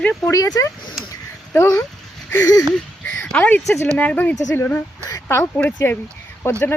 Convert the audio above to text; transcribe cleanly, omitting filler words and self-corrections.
পড়িয়েছে। তো আমার ইচ্ছা ছিল না, একদম ইচ্ছা ছিল না, তাও পড়েছি আমি ওর জন্য।